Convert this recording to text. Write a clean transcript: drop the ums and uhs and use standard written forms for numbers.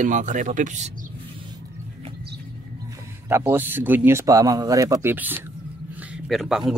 Mga Karepa Pips. Tapos good news pa mga Karepa Pips, meron pa akong